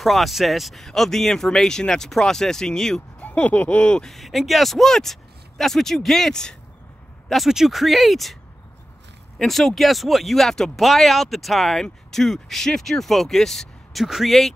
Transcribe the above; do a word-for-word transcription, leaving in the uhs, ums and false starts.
Process of the information that's processing you. And guess what? That's what you get. That's what you create. And so guess what? You have to buy out the time to shift your focus, to create.